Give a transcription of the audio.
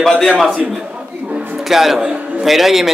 Patea más simple. Claro, pero hay que.